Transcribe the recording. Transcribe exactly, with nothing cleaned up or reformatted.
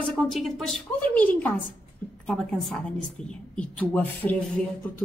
Contigo e depois ficou a dormir em casa, porque estava cansada nesse dia. E tu a ferver, porque tu